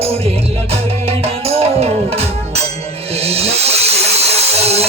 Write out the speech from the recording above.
నూరేళ్ళకైనను వందేళ్ళకైనను.